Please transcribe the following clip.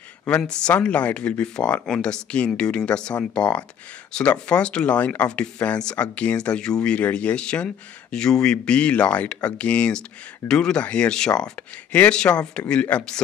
When sunlight will be fall on the skin during the sunbath, so the first line of defense against the UV radiation, UVB light against due to the hair shaft. Hair shaft will absorb.